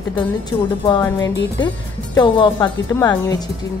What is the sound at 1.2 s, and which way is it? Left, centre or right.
Music, left.